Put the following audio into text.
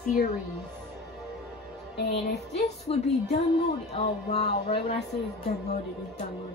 Series. And if this would be done loading, oh wow, right when I say it's done loading, it's done loading.